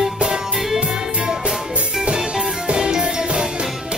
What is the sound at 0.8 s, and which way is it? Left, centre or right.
Music, right.